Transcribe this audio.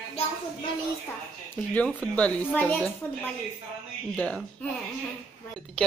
Ждем футболистов. Ждем футболистов, да. Футболист. Да. Все-таки.